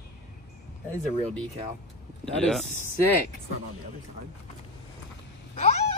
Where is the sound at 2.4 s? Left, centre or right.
Centre.